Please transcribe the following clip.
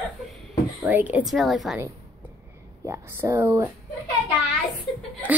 Like, it's really funny. Yeah, so. Hey guys.